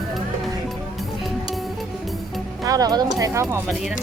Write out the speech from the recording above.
ข้าวเราก็ต้องใช้ข้าวหอมมะลินะคะ